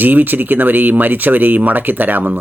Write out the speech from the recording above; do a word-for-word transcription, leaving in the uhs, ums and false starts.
ജീവിച്ചിരിക്കുന്നവരെയും മരിച്ചവരെയും മടക്കിത്തരാമെന്ന്.